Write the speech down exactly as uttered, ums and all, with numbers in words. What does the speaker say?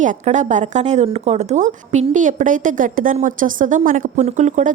ఎక్కడ బరక అనేది ఉండకూడదు. పిండి ఎప్పుడైతే గట్టిదనం వచ్చేస్తుందో మనకు పునుకులు కూడా.